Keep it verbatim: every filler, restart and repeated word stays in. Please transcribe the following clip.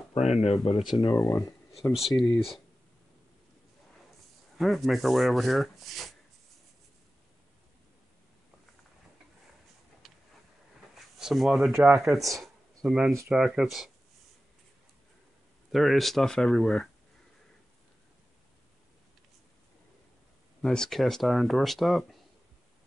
Brand new, but it's a newer one. Some C Ds. All right, make our way over here. Some leather jackets, some men's jackets. There is stuff everywhere. Nice cast iron doorstop.